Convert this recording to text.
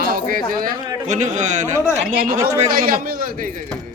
പൊന്നു, അമ്മ, അമ്മ കുറച്ച് വേഗം.